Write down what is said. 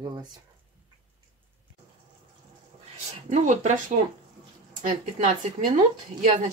Ну вот, прошло 15 минут. Я, значит,